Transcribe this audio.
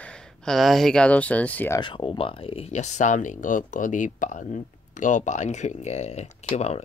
係啦，依家都想試下儲埋13年嗰個版權嘅 Q 版。